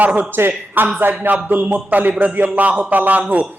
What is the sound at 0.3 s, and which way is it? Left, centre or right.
A man's voice, right.